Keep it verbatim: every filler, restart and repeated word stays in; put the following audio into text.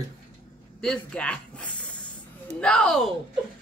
This guy. No.